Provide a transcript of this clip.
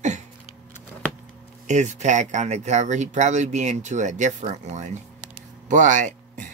His pack on the cover. He'd probably be into a different one. But